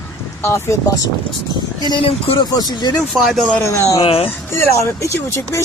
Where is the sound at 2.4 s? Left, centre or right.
Left.